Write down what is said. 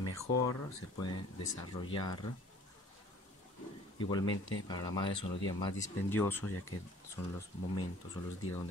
Mejor se puede desarrollar. Igualmente para la madre son los días más dispendiosos, ya que son los momentos, son los días donde